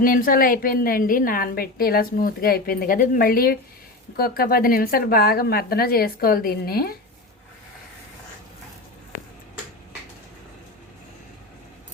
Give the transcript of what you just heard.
నిమిషాలు అయిపోయిందండి నానబెట్టి ఇలా స్మూత్గా అయిపోయింది కదా. మళ్ళీ ఇంకొక 10 నిమిషాలు బాగా మర్దన చేసుకోవాలి దీన్ని.